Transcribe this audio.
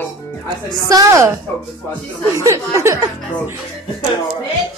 Sir.